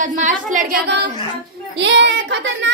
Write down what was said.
बदमाश लड़के को ये खतरनाक।